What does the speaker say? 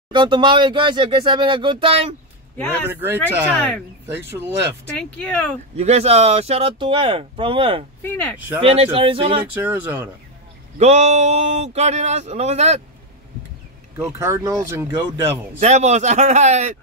Welcome to Maui, guys. You guys having a good time? Yes, We're having a great time. Thanks for the lift. Thank you. You guys, shout out to where? From where? Phoenix. Phoenix, Shout out to Arizona? Phoenix, Arizona. Go Cardinals. What was that? Go Cardinals and go Devils. Devils, all right.